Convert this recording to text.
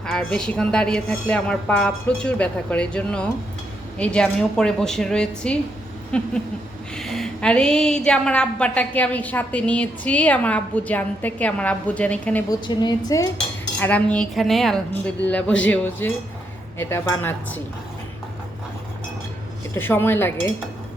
আর বেশিক্ষণ দাঁড়িয়ে থাকলে আমার পা প্রচুর ব্যথা করে, এই জন্য এই যে আমি ওপরে বসে রয়েছি। আর এই যে আমার আব্বাটাকে আমি সাথে নিয়েছি, আমার আব্বু জান থেকে, আমার আব্বু জান এখানে বসে নিয়েছে, আর আমি এখানে আলহামদুলিল্লাহ বসে বসে এটা বানাচ্ছি। একটু সময় লাগে।